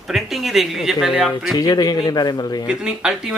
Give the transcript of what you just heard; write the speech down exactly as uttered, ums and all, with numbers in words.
Printing ही देख लीजिए पहले आप, ओके, चीज़ें देखें कितनी प्रिंटिंग कितनी प्यारी मिल रही हैं। कितनी अल्टीमेट।